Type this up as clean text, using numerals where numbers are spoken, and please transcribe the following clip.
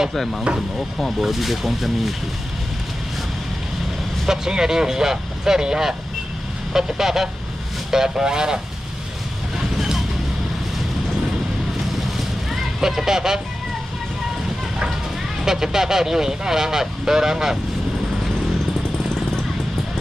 在忙什么？我看无你咧讲啥物意思。足青的鲈鱼啊，这里吼，阁100块，大盘的啦，阁100块，阁100块鲈鱼，敢有人爱？无人爱。